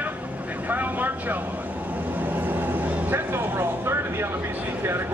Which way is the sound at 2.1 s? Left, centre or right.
Right.